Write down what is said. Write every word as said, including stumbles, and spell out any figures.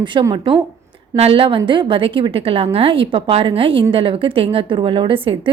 நிமிஷம் மட்டும் நல்லா வந்து வதக்கி விட்டுக்கலாங்க. இப்போ பாருங்கள், இந்த அளவுக்கு தேங்காய் துருவலோடு சேர்த்து.